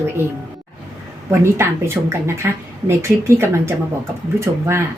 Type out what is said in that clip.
ตัวเอง วันนี้ตามไปชมกันนะคะ ในคลิปที่กำลังจะมาบอกกับคุณผู้ชมว่า